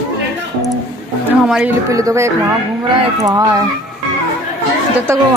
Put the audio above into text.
हमारे इलू पिल्लू तो एक वहाँ घूम रहा है, एक वहाँ है। जब तक वो।